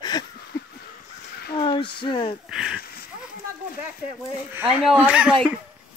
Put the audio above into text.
Oh shit. I'm not going back that way. I know, I was like,